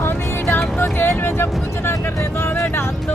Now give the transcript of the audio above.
हमें ये डाल दो जेल में, जब कुछ ना कर रहे तो हमें डाल दो।